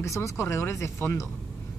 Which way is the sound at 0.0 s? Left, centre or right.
Left.